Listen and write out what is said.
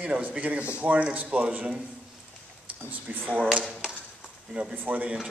It was the beginning of the porn explosion. It was before the